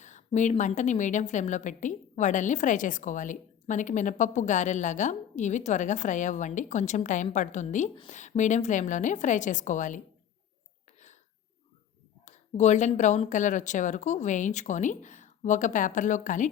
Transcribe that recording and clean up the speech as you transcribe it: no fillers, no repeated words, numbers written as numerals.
మంటని మీడియం ఫ్లేమ్లో పెట్టి వడల్ని ఫ్రై చేసుకోవాలి. మనకి మినపప్పు గారెల్లాగా ఇవి త్వరగా ఫ్రై అవ్వండి, కొంచెం టైం పడుతుంది. మీడియం ఫ్లేమ్లోనే ఫ్రై చేసుకోవాలి. Golden brown colour వచ్చే వరకు వేయించుకొని ఒక పేపర్లో కానీ